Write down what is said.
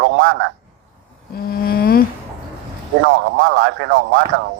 ลงมาน่ะ พี่น้องก็มาหลาย พี่น้องมาตั้ง